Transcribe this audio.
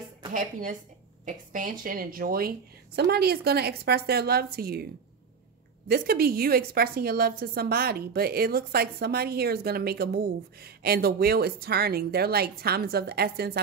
Happiness, expansion, and joy. Somebody is going to express their love to you. This could be you expressing your love to somebody, but it looks like somebody here is going to make a move and the wheel is turning. They're like, time is of the essence.